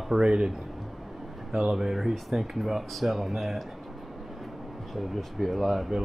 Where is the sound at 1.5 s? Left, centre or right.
Centre.